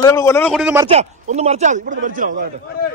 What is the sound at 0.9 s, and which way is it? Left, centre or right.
Speech, right.